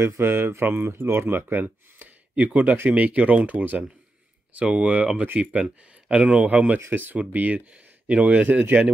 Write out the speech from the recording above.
With from Lordmuck then, you could actually make your own tools then. So on the cheap end, I don't know how much this would be, you know, a genuine.